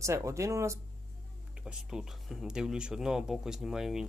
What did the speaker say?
Це один у нас. Ось тут. Дивлюсь одного боку, знімаю.